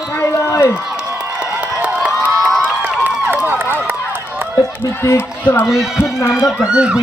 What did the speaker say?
ไทยเลย SBG สระบุรีขึ้นนำครับจากลูกฟรี